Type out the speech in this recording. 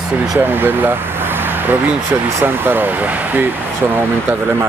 Diciamo della provincia di Santa Rosa. Qui sono aumentate le macchine.